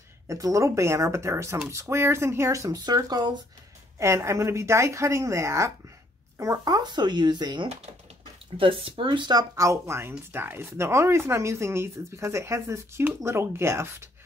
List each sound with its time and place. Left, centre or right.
0.3 s speech: right
3.0 s speech: right
4.0 s speech: right
8.5 s speech: right
9.6 s speech: right